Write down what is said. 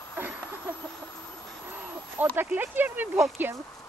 On tak leci jakby bokiem.